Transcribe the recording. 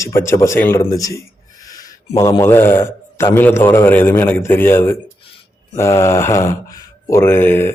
பச்சை பசேல்னு இருந்துச்சு. மொத மொத தமிழை தவிர வேறு எதுவுமே எனக்கு தெரியாது. ஒரு.